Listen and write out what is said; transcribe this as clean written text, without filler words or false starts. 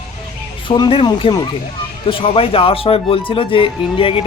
সন্ধ্যের মুখে মুখে। তো সবাই যাওয়ার সময় বলছিল যে ইন্ডিয়া গেটে।